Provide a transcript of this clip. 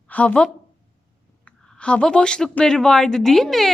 Hava boşlukları vardı, değil mi?